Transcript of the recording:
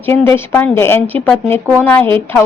सचिन देशपांडे यांची पत्नी कोण आहे ठाऊक?